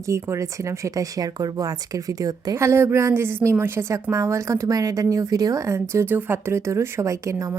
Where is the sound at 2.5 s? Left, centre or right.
Right.